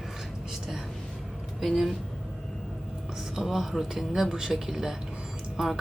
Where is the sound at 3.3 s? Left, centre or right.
Centre.